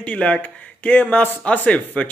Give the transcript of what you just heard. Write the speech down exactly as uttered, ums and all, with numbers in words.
Lakh, K M S Asif.